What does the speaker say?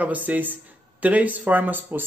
Para vocês três formas possíveis.